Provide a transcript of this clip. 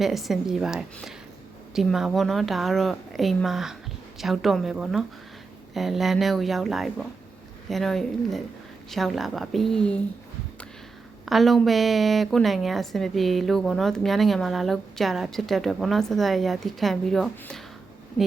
အဆင်ပြေပါတယ်ဒီမှာပေါ့နော်ဒါကတော့အိမ်မှာရောက်တော့မယ်ပေါ့နော်။အဲလမ်းထဲကိုရောက်လာပြီပေါ့။ရတော့ရောက်လာပါပြီ။အားလုံးပဲကိုယ့်နိုင်ငံအဆင်မပြေလို့ပေါ့နော်သူများနိုင်ငံမှာလာလုပ်ကြတာဖြစ်တဲ့အတွက်ပေါ့နော်ဆက်ဆက်ရရသည်းခံပြီးတော့နေ။